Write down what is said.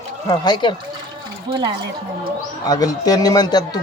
हा, हाय कर. बोलायला येत नाही मला. अगं, त्यांनी म्हणतात तू.